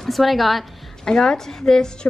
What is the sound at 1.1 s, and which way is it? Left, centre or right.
Speech, centre.